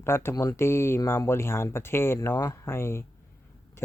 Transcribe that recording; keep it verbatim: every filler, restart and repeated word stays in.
รัฐมนตรีมาบริหารประเทศเนาะให้